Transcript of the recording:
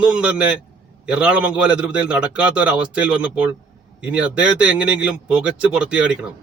തന്നെ എറണാകുളം അങ്കമാലി അതിരൂപതയിൽ നടക്കാത്ത ഒരവസ്ഥയിൽ വന്നപ്പോൾ ഇനി അദ്ദേഹത്തെ എങ്ങനെയെങ്കിലും പുകച്ച് പുറത്തിയാടിക്കണം.